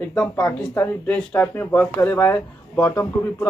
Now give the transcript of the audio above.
एकदम Pakistani dress type में work करे हुआ है। बॉटम को भी पूरा।